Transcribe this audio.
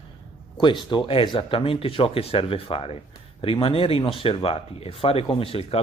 Questo è esattamente ciò che serve fare. Rimanere inosservati e fare come se il caso